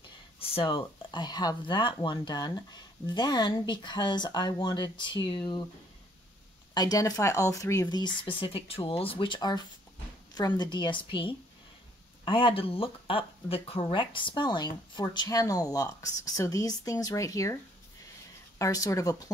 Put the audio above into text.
So I have that one done. Then, because I wanted to identify all three of these specific tools, which are from the DSP, I had to look up the correct spelling for Channellocks. So these things right here are sort of a